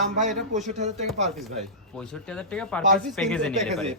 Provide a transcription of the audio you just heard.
দাম ভাই এটা 65,000 টাকা পার পিস ভাই। 65,000 টাকা পার পিস প্যাকেজে নিতে পারে।